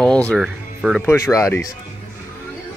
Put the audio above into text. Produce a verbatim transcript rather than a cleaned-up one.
Holes are for the push roddies.